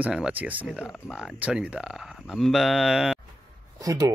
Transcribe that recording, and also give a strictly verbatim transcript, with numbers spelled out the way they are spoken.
영상을 마치겠습니다. 만천입니다. 만반. 구독.